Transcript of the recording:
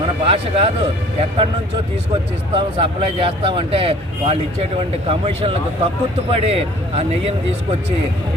మన భాష కాదు, ఎక్కడి నుంచో తీసుకొచ్చి ఇస్తాం, సప్లై చేస్తామంటే వాళ్ళు ఇచ్చేటువంటి కమిషన్లకు కక్కుర్తిపడి ఆ నెయ్యిని తీసుకొచ్చి.